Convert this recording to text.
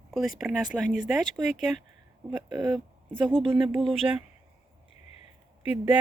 Колись принесла гніздечко, яке загублене було вже під.